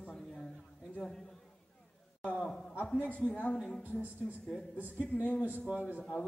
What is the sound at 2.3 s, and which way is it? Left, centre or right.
Speech, left.